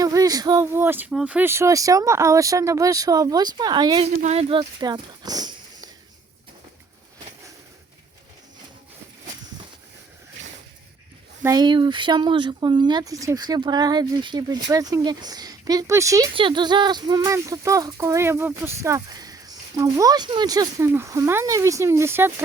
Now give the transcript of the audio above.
Вийшла восьма, вийшла сьома, але ще не вийшла восьма, а я знімаю 25. Да і все може помінятися, всі перегляди, всі підписники. Підпишіться до зараз моменту того, коли я випускав восьму частину, у мене 83.